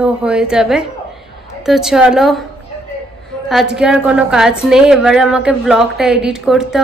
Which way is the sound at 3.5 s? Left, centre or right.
Centre.